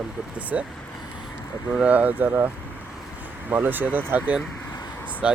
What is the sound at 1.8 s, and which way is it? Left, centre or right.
Speech, right.